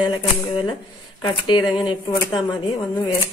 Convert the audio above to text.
ഇലയൊക്കെ നമുക്കിതുപോലെ കട്ട് ചെയ്ത് അങ്ങനെ ഇട്ട് കൊടുത്താൽ മതി, ഒന്നും വേസ്റ്റ്.